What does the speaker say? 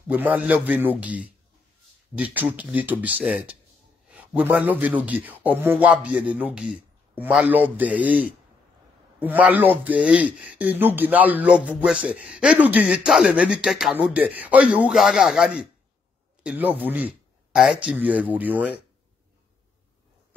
Wẹ ma love Enogie. The truth need to be said. Wẹ ma love Enogie. Ọmọ wa biẹ ne Enogie. U ma love ẹre. U ma love ẹre. Enogie na love uwẹ sẹ. Enogie ye talẹ mwẹ ni kẹkan nodẹ. Ọ ye ru gha gha gha ni. E love ni, a i te miẹn ẹvbo orhiọn ẹn.